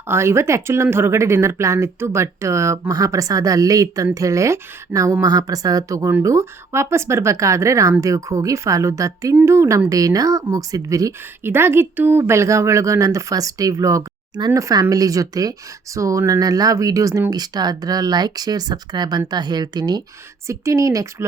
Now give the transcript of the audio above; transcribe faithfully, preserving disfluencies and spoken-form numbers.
ಇವತ್ತು ಆ್ಯಕ್ಚುಲಿ ನಮ್ದು ಹೊರಗಡೆ ಡಿನ್ನರ್ ಪ್ಲ್ಯಾನ್ ಇತ್ತು, ಬಟ್ ಮಹಾಪ್ರಸಾದ ಅಲ್ಲೇ ಇತ್ತಂತ ಹೇಳಿ ನಾವು ಮಹಾಪ್ರಸಾದ ತೊಗೊಂಡು ವಾಪಸ್ ಬರಬೇಕಾದ್ರೆ ರಾಮದೇವ್ಗೆ ಹೋಗಿ ಫಾಲೂದ ತಿಂದು ನಮ್ಮ ಡೇನ ಮುಗಿಸಿದ್ವಿ ರೀ. ಇದಾಗಿತ್ತು ಬೆಳಗಾವಿ ಒಳಗೆ ನಂದು first day vlog ನನ್ನ ಫ್ಯಾಮಿಲಿ ಜೊತೆ. ಸೊ ನನ್ನೆಲ್ಲ ವೀಡಿಯೋಸ್ ನಿಮ್ಗೆ ಇಷ್ಟ ಆದ್ರೆ like, share, subscribe ಅಂತ ಹೇಳ್ತೀನಿ. ಸಿಗ್ತೀನಿ ನೆಕ್ಸ್ಟ್.